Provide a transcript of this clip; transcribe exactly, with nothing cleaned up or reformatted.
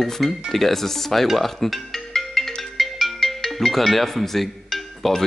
Rufen. Digga, es ist zwei Uhr acht. Luca Nervensäge. Boah,